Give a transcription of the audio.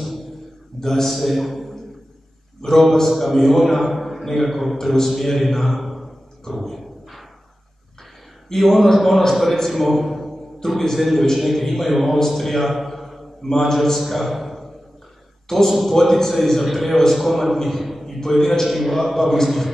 Da se roba s kamiona nekako preusmjeri na pruge. I ono što recimo druge zemlje već neke imaju, Austrija, Mađarska, to su poticaji za prijevoz komadnih i pojedinačnih vagonskih.